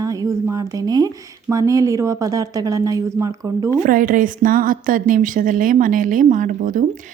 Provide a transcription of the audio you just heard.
Use ಮಾಡ್ದೇನೆ ಮನೆಯಲ್ಲಿರುವ ಪದಾರ್ಥಗಳನ್ನು ಯೂಸ್ ಮಾಡಿಕೊಂಡು ಫ್ರೈಡ್ ರೈಸ್ನ 10-15 ನಿಮಿಷದಲ್ಲೇ ಮನೆಯಲ್ಲೇ ಮಾಡ್ಬೋದು.